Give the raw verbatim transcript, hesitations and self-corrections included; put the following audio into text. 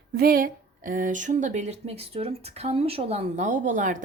Ve e, şunu da belirtmek istiyorum. Tıkanmış olan lavabolarda